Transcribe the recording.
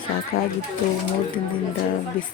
ಸಾಕಾಗಿತ್ತು. 3 ದಿನದಿಂದ. ಬಿಸಿಲು.